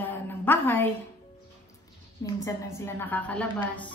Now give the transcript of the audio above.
Ng bahay. Minsan lang sila nakakalabas.